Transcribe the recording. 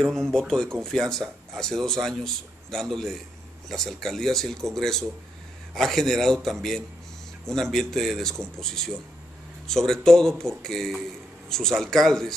Un voto de confianza hace 2 años, dándole las alcaldías y el Congreso, ha generado también un ambiente de descomposición, sobre todo porque sus alcaldes.